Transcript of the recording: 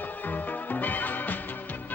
(no speech)